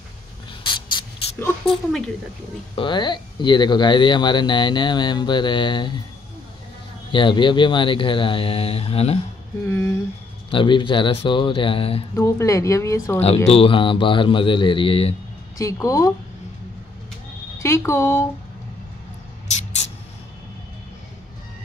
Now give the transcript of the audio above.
ओह, मैं गिर जाती हूँ। ये देखो गाइस, ये हमारा नया नया मेंबर है, ये अभी अभी हमारे घर आया है, है ना। अभी बेचारा सो रहा है, धूप ले रही है अभी ये, सो रही है। अब दो, हाँ बाहर मजे ले रही है ये। चीकू चीकू।